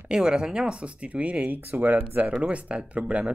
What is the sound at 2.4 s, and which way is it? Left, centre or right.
Speech, right.